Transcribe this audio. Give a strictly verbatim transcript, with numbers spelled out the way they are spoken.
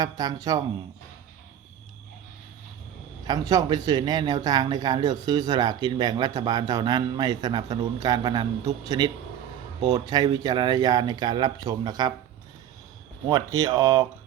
ครับทางช่อง ทางช่องเป็นสื่อแนะแนวทางในการเลือกซื้อสลากกินแบ่งรัฐบาลเท่านั้น ไม่สนับสนุนการพนันทุกชนิด โปรดใช้วิจารณญาณในการรับชมนะครับ งวดที่ออก